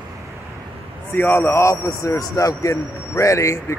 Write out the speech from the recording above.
See all the officers stuff getting ready.